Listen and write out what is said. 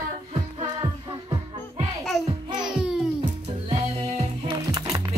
Hey, hey, the letter H.